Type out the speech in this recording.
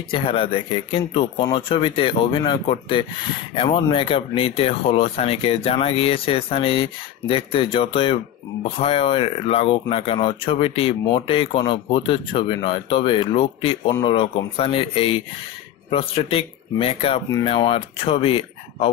চেহারা দেখে। কিন্তু কোনো ছবিতে অভিনয় করতে এমন মেকআপ নিতে হলো সানিকে। জানা গিয়েছে, সানি দেখতে যতই ভয় লাগুক না কেন, ছবিটি মোটেই কোনো ভূতের ছবি নয়, তবে লুকটি অন্যরকম। সানির এই প্রস্থেটিক মেকআপ নেওয়ার ছবি।